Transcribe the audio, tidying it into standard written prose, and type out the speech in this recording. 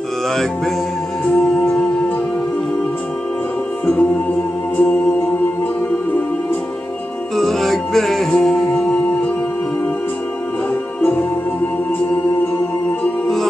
Like Ben. Like Ben.